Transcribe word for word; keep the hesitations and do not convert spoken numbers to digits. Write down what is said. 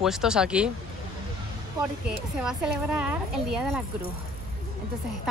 Puestos aquí. Porque se va a celebrar el Día de la Cruz. Entonces.